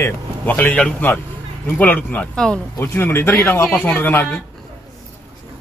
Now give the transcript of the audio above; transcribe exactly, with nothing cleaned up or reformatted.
ఒకళ్ళు అడుగుతున్నారు, ఇంకోళ్ళు అడుగుతున్నారు. అవును. వచ్చింది ఇద్దరికి అవకాశం ఉంటుంది కదా నాకు.